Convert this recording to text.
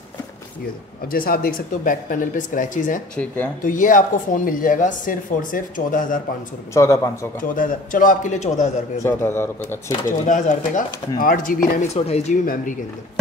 ये देखो, अब जैसा आप देख सकते हो बैक पैनल पे स्क्रैचेज हैं। ठीक है। तो ये आपको फ़ोन मिल जाएगा सिर्फ और सिर्फ 14,500 रुपये। 14,500 का। 14,000, चलो आपके लिए 14,000 रुपये। 14,000 रुपये का, ठीक है। 14,000 रुपये का, 8 GB RAM, 128 GB memory के अंदर।